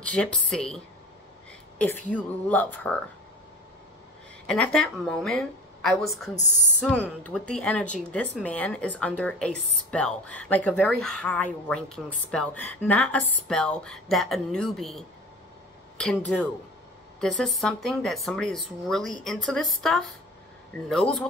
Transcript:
Gypsy if you love her. And at that moment, I was consumed with the energy. This man is under a spell, like a very high ranking spell, not a spell that a newbie can do. This is something that somebody is really into this stuff, knows what